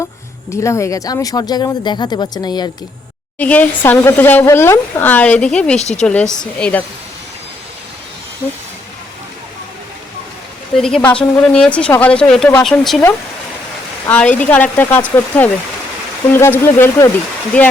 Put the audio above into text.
ঢিলা হয়ে গেছে, আমি শর্ট জায়গার মধ্যে দেখাতে পারছি না এই আর কি। এদিকে স্নান করতে যাবো বললাম, আর এদিকে বৃষ্টি চলে এসছে, এই দেখো। তো এদিকে বাসনগুলো নিয়েছি, সকালে সব এঁটো বাসন ছিল। আর এদিকে আর একটা কাজ করতে হবে, ফুল গাছগুলো বের করে দিই, দিয়ে।